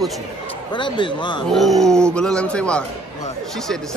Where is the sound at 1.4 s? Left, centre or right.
Centre.